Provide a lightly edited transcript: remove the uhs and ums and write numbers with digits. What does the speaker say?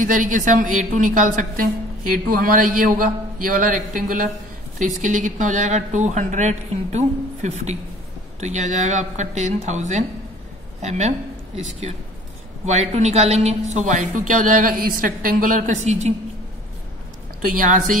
इसी तरीके से हम A2 निकाल सकते हैं। A2 हमारा ये होगा, ये वाला रेक्टेंगुलर, तो इसके लिए कितना हो जाएगा 200 इंटू 50, तो ये आ जाएगा आपका 10,000 mm स्क्वायर। Y2 निकालेंगे, सो Y2 क्या हो जाएगा इस रेक्टेंगुलर का CG, तो यहाँ से।